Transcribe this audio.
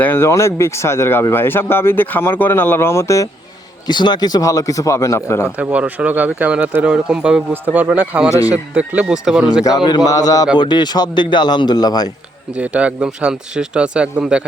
দেখেন যে অনেক বিগ সাইজের গাভী ভাই, এসব গাভী দিয়ে খামার করেন আল্লাহর রহমতে কিছু না কিছু ভালো কিছু পাবেন আপনারা। কথায় বড় সড়ো গাভী ক্যামেরাতে ওইরকম ভাবে বুঝতে পারবে না, খামারে এসে দেখলে বুঝতে পারবে যে গাভীর মাজা বডি সব দিক দিয়ে আলহামদুলিল্লাহ ভাই। যে এটা একদম শান্তশিষ্ট আছে, একদম দেখা।